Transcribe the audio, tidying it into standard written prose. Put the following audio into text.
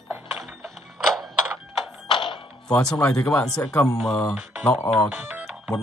Và trong này thì các bạn sẽ cầm lọ một.